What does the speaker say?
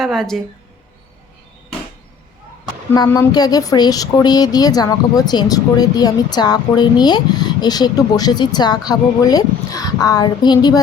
বাজে। মাম্মামকে আগে ফ্রেশ করিয়ে দিয়ে জামা কাপড় চেঞ্জ করে দিয়ে আমি চা করে নিয়ে এসে একটু বসেছি চা খাবো বলে। আর ভেন্ডি।